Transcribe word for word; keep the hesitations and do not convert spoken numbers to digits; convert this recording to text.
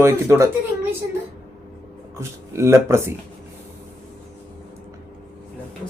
കുഷ്ഠത്തിന് English എന്താ? Leprosy.